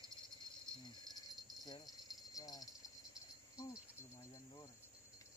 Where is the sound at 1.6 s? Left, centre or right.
Centre.